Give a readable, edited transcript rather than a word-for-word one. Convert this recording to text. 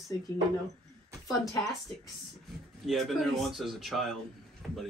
Thinking, you know, Funtastics. Yeah, I've been there once as a child, but